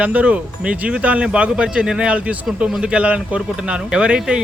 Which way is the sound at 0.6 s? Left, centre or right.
Right.